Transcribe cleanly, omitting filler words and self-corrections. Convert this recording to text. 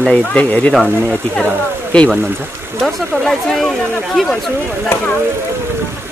हेरिरहने यतिखेर केही भन्नुहुन्छ? दर्शकहरूलाई चाहिँ के भन्छु भन्दाखेरि।